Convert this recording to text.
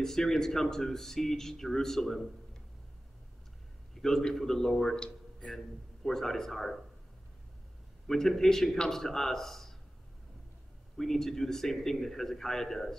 Assyrians come to siege Jerusalem, he goes before the Lord and pours out his heart. When temptation comes to us, we need to do the same thing that Hezekiah does.